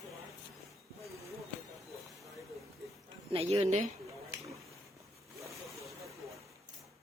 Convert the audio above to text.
ไหนยืนดิ